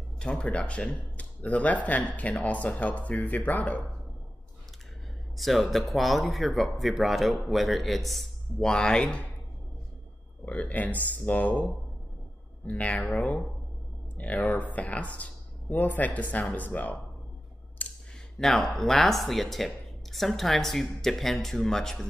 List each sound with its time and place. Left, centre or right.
0.2 s speech: centre
5.4 s speech: centre
10.4 s speech: centre
14.1 s speech: centre
18.4 s speech: centre